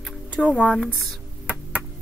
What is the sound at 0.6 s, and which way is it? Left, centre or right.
Speech, centre.